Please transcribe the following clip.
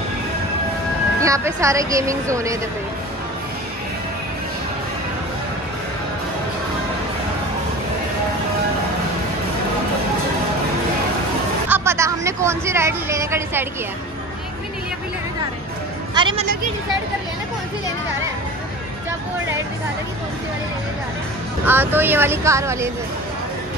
यहाँ पे सारा गेमिंग जोन है, देखो। अब पता हमने कौन सी राइड लेने का डिसाइड किया है? एक भी नहीं लिया, अभी लेने जा रहे हैं। अरे मतलब कि डिसाइड कर लिया ना कौन सी लेने जा रहे हैं, जब वो राइड दिखा था कि कौन सी वाली लेने जा रहे हैं। तो ये वाली कार वाली है।